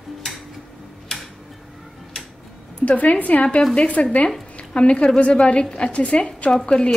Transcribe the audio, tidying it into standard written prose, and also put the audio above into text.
तो फ्रेंड्स यहाँ पे आप देख सकते हैं हमने खरबूजे बारीक अच्छे से चॉप कर लिए।